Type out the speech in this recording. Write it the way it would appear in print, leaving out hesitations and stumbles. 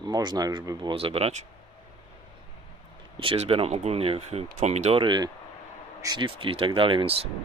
Można już by było zebrać. Dzisiaj zbieram ogólnie pomidory, śliwki i tak dalej, więc